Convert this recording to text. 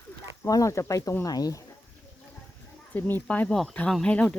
ว่าเราจะไปตรงไหน จะมีป้ายบอกทางให้เราเดิน